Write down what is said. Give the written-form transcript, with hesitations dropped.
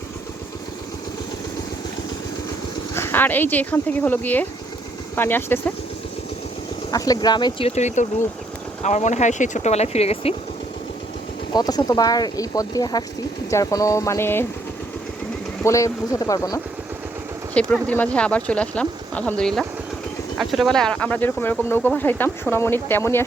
আর এই যে এখান থেকে হলো গিয়ে পানি আসতেছে। আসলে গ্রামের চিরচরিত রূপ, আমার মনে হয় সেই ছোট্টবেলায় ফিরে গেছি। কত শতবার এই পথ দিয়ে হাঁটছি যার কোনো মানে বলে বোঝাতে পারবো না। সেই প্রকৃতির মাঝে আবার চলে আসলাম আলহামদুলিল্লাহ। আর ছোটোবেলায় আমরা যেরকম এরকম নৌকো ভাসাইতাম, সোনামণির তেমনই।